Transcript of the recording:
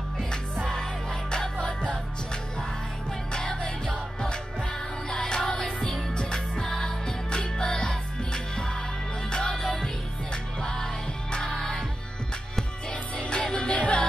Inside like the 4th of July. Whenever you're around, I always seem to smile. And people ask me how. Well, you're the reason why I'm dancing in the mirror.